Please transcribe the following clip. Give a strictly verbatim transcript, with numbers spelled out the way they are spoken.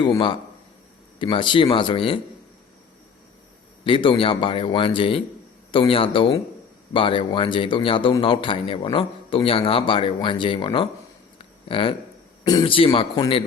ကိုမှဒီမှာရှေ့မှာဆိုရင်လေးသုညပါတယ်တစ်ချိန်သုညသုံးပါတယ်တစ်ချိန်သုညသုံးနောက်ထိုင်နေပေါ့နော်သုညငါးပါတယ်တစ်ချိန်ပေါ့နော်အဲရှေ့မှာကိုးနှစ်။